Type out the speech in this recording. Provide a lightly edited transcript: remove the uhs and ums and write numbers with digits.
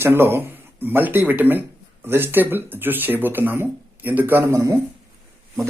కిచెన్లో multivitamin vegetable juice చేయబోతున్నాము. ఇందుకు గాను మనము